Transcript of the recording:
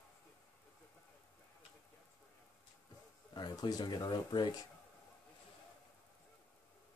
Alright, please don't get a rope break.